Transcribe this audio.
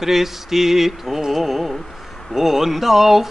Christi Tod und auf.